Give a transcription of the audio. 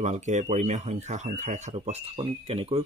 তোমালোকে পৰিমেয় সংখ্যা সংখ্যা ৰেখাত উপস্থাপন কেনেকৈ।